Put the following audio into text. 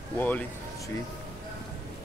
Wall Street.